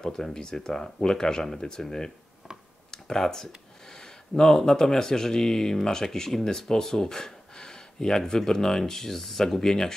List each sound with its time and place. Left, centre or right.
0.1 s speech: centre
2.9 s computer keyboard: centre
3.9 s a sound: centre
4.6 s speech: centre
9.6 s speech: centre